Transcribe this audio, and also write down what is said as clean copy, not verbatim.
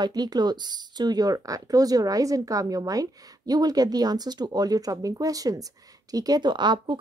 Quietly close your eyes and calm your mind. You will get the answers to all your troubling questions. ठीक है, तो आपको।